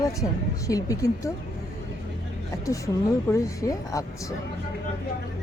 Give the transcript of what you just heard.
পাচ্ছেন শিল্পী কিন্তু এত সুন্দর করে সে আঁকছে।